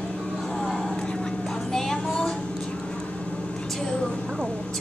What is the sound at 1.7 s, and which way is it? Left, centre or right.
Music, centre.